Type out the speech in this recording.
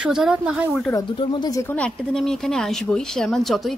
সোজা রথ না হয় উল্টো রথ, দুটোর মধ্যে যে কোনো একটা দিন আমি এখানে আসবোই, সে আমার যতই